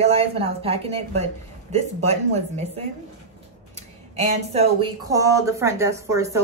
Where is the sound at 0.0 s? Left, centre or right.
Centre.